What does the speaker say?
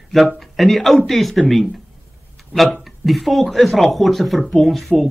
Dat in die Ou Testament dat die volk Israel God se verbondsvolk.